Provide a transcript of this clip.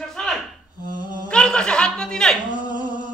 চালাই, কারো কাছে হাত পাতি নাই।